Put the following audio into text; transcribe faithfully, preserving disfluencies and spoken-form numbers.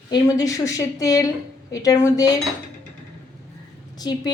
এর মধ্যে সর্ষের তেল, এটার মধ্যে চিপে।